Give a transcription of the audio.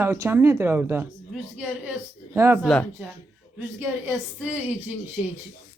O çam nedir orada? Rüzgar esti. He abla. Sarınca. Rüzgar estiği için şey.